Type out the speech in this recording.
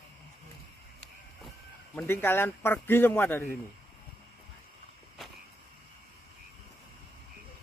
Mending kalian pergi semua dari sini.